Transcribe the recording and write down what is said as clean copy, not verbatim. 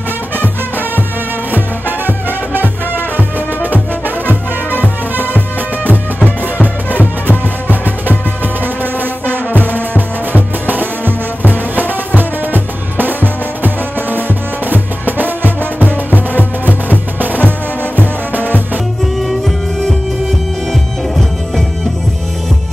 (no speech)